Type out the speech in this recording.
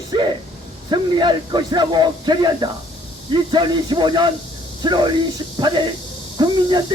승리할 것이라고 결의한다. 2025년 7월 28일 국민연대.